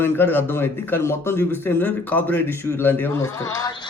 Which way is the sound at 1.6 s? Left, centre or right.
Centre.